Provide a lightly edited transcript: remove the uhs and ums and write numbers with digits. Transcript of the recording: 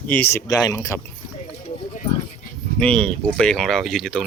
20 ได้มั้งครับ นี่ปูเปของเรายืนอยู่ตรง